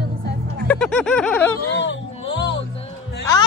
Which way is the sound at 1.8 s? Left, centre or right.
Left.